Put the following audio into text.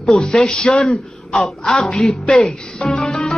Possession of ugly face.